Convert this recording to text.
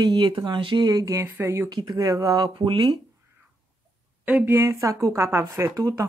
Peyi etranje, gen fèy yo ki trè ra pou li. Ebyen, sa ke w kapab fè tou.